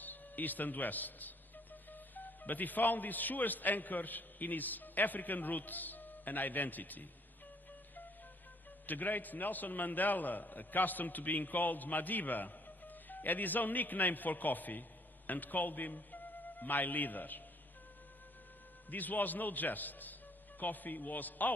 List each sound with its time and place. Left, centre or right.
0.0 s a man's voice: left
8.8 s a man's voice: left
18.9 s a man's voice: left